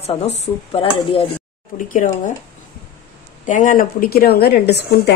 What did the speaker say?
சாதம் சூப்பராக ரெடி ஆகிடுச்சு. பிடிக்கிறவங்க தேங்காய் எண்ணெய் பிடிக்கிறவங்க 2 ஸ்பூன்.